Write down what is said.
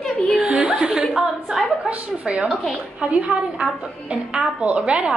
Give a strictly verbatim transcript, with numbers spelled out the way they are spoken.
Of you. Um, so I have a question for you. Okay. Have you had an apple, an apple, a red apple?